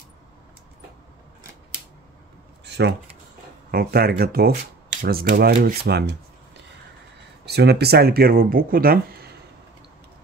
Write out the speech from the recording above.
Все. Алтарь готов разговаривать с вами. Все, написали первую букву, да?